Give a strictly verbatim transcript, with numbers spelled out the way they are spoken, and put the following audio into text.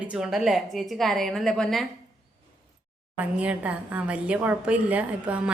അടിച്ചുകൊണ്ടല്ലേ ചേച്ചി കരയണല്ലേ പൊന്നെ? ഉറങ്ങിയേട്ടാ. ആ, വലിയ കുഴപ്പമില്ല ഇപ്പം.